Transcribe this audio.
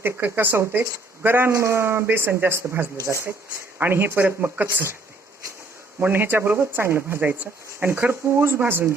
ते कसं होते, गरम बेसन जास्त भाजलं जाते आणि हे परत मग कच्चं राहते. म्हणून ह्याच्याबरोबर चांगलं भाजायचं आणि खरपूस भाजून.